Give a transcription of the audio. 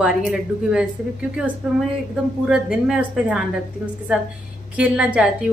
आ रही है लड्डू की वजह से भी, क्योंकि उस पर मुझे एकदम पूरा दिन मैं उस पर ध्यान रखती हूँ, उसके साथ खेलना चाहती हूँ।